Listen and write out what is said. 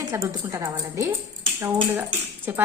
ఇట్లా రుద్దుకుంటూ రావాలండి రౌండ్గా.